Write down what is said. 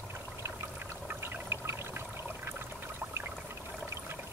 (no speech)